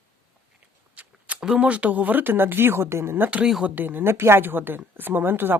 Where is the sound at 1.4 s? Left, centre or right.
Centre; by 3.4 s right.